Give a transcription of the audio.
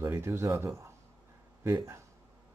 Avete usato per.